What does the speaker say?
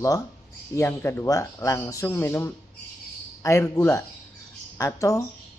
Yang kedua, langsung minum air gula atau